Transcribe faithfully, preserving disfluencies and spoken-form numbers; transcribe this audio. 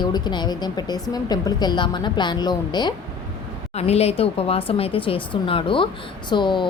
దేవుడికి నైవేద్యం పెట్టేసి మేము టెంపుల్కి వెళ్దామన్న ప్లాన్లో ఉండే. అనిల్ అయితే ఉపవాసం అయితే చేస్తున్నాడు. సో.